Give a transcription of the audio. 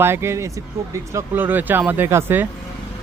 বাইকের acid proof disk লকগুলো রয়েছে আমাদের কাছে।